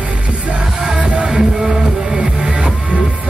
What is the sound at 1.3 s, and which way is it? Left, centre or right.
Music, centre.